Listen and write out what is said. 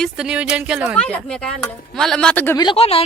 नुसतं नियोजन केलं म्हणते. मी काय आणलं? मला मग आता गमीला कोण?